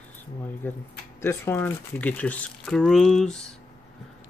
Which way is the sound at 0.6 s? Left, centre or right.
Centre.